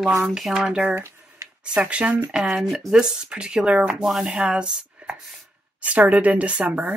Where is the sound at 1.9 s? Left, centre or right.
Right.